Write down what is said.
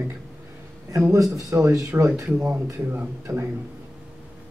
And the list of facilities is really too long to name.